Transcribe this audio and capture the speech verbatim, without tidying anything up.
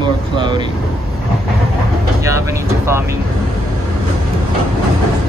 More cloudy. यहाँ पे नीचे फार्मिंग।